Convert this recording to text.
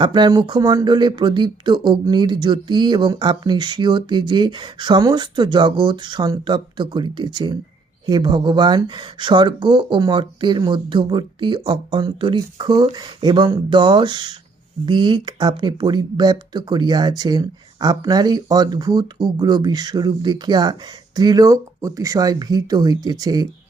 আপনার মুখমণ্ডলে প্রদীপ্ত অগ্নির জ্যোতি এবং আপনি স্বীয় তেজে সমস্ত জগৎ সন্তপ্ত করিতেছেন। হে ভগবান, স্বর্গ ও মর্ত্যের মধ্যবর্তী অন্তরিক্ষ এবং 10 দিক আপনি পরিব্যাপ্ত করিয়া আছেন। আপনার এই অদ্ভুত উগ্র বিশ্বরূপ দেখিয়া ত্রিলোক অতিশয় ভীত হইতেছে।